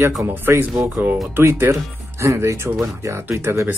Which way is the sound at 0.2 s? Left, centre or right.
Right.